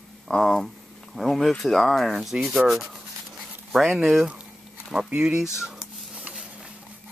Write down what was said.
Then we'll move to the irons. These are brand new, my beauties.